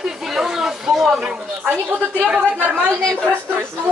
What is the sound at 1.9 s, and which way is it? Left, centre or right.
A woman's voice, right.